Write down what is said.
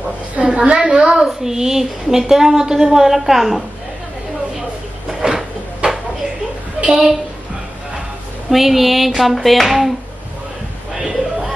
La cama no. Sí, mete la moto debajo de la cama. ¿Qué? Muy bien, campeón.